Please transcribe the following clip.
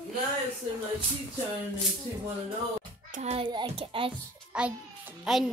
Now it seems like she turned into one of those. Guys, I.